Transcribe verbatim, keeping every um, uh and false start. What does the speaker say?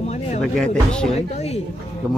Sebagai technician.